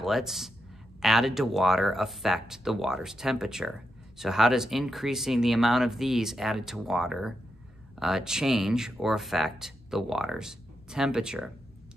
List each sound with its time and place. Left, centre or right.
0.0 s speech: centre